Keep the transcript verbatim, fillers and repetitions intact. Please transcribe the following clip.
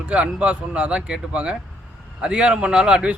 அன்பாக சொன்னால் தான் கேட்டுப்பாங்க. அதிகாரம் பண்ணாலும் அட்வைஸ்.